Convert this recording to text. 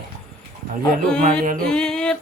เอาเรียนลูกมาเรียนลูก อืด